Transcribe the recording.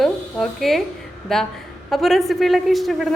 Okay, ദാ അപ്പോൾ റെസിപ്പികളൊക്കെ ഇഷ്ടപ്പെടുന്ന.